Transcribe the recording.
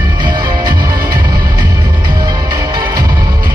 (no speech)